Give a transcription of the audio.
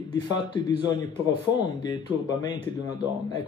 Di fatto i bisogni profondi e i turbamenti di una donna. E